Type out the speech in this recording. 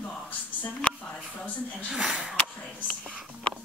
Box 75 frozen enchilada entrees.